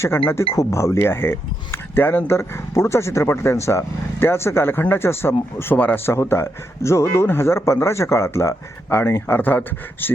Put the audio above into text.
प्रेक्षकांना ती खूप भावली आहे. त्यानंतर पुढचा चित्रपट त्यांचा त्याच कालखंडाच्या सुमारासचा होता, जो 2015च्या काळातला आणि अर्थात.